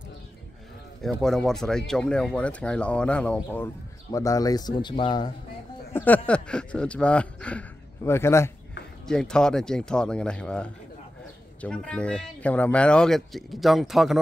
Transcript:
បងប្អូននៅវត្តសេរីជុំនេះបងប្អូនថ្ងៃល្អណាស់បងប្អូនមកដើរលេងសួនច្បារសួនច្បារមើលខាងនេះជាងថតនេះជាងថតហ្នឹងនេះបាទជុំគ្នា cameraman អូគេចង់ថតក្នុង។